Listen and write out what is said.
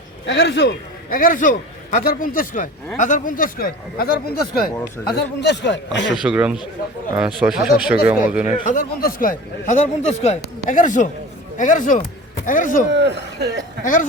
1100, 1100, 1050 কয়, 1050 কয়, 1050 কয়, 1050 কয়। 800 গ্রাম, 600-700 গ্রাম ওজনের। 1050 কয়, 1050 কয়, 1100, 1100, 1100, 1100।